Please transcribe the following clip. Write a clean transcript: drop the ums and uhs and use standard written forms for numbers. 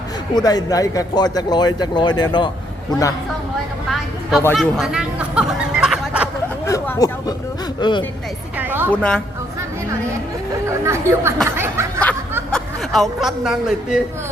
ผู้ใดไหนก็คอจักลอยจักลอยเนี่ยเนาะ คุณนะ 200 ก็ไป เพราะว่าอยู่ เอาขันมานั่งก่อน ว่าเจ้าเบิ่งดู ว่าเจ้าเบิ่งดู เออ เป็นไหนสิได้ คุณนะ เอาขั้นให้หน่อยดิ เรานั่งอยู่บันได เอาขั้นนั่งเลยติ